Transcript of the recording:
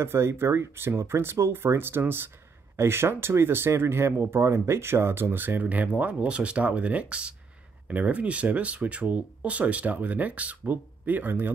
Have a very similar principle. For instance, a shunt to either Sandringham or Brighton Beach Yards on the Sandringham line will also start with an X, and a revenue service, which will also start with an X, will be only on